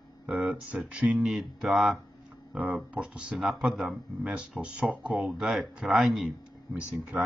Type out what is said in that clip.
Se čini da, pošto se napada mesto Sokol, da je krajnji, mislim.